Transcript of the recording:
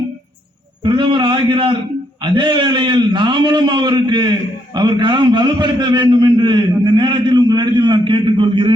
பிரதமர் ஆகிறார். அதே வேளையில் நாமளும் அவருக்கு அவர் கரம் வலுப்படுத்த வேண்டும் என்று இந்த நேரத்தில் உங்களிடத்தில் நான் கேட்டுக்கொள்கிறேன்.